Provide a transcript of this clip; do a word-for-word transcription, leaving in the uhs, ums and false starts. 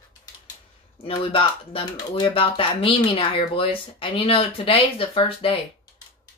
You know, we about the, we're about that memeing out here, boys. And you know, today's the first day.